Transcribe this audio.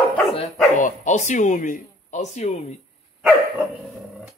Certo? Ó, ó o ciúme, ó o ciúme.